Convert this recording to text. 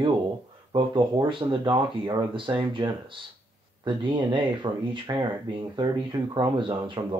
Mule, both the horse and the donkey are of the same genus, the DNA from each parent being 32 chromosomes from the